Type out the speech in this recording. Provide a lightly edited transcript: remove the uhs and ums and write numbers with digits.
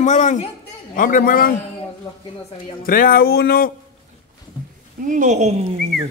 Muevan. Hombre, muevan. 3 a 1. No, hombre.